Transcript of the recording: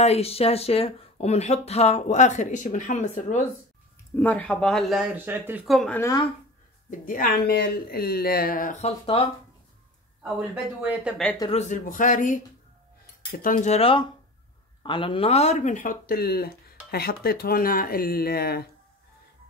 هاي الشاشة وبنحطها، واخر إشي بنحمص الرز. مرحبا، هلا رجعت لكم. أنا بدي اعمل الخلطة أو البدوة تبعت الرز البخاري. في طنجرة على النار بنحط هاي حطيت هنا.